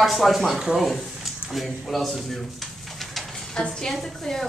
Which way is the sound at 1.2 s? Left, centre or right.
Centre.